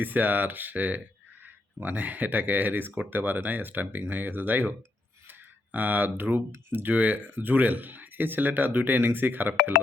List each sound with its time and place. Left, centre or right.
0.0 s speech: right
5.3 s a sound: right
6.7 s speech: right